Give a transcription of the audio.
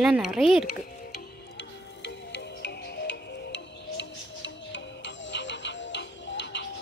எல்லாம் நிறைய இருக்குது.